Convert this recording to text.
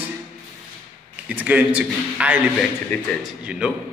It's going to be highly ventilated, you know.